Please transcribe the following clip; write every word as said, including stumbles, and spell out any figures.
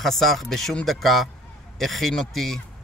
חסך בשום דקה, הכין אותי.